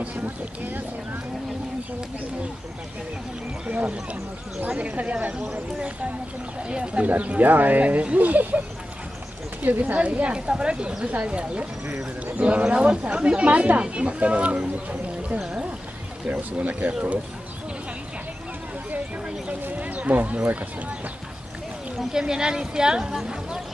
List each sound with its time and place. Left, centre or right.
0.0 s a sound: right
3.7 s speech: right
6.7 s speech: right
9.9 s speech: right
16.3 s speech: right
19.7 s a sound: right
22.1 s speech: centre